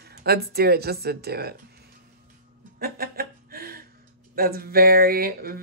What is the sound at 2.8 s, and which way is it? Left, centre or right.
Chuckle, right.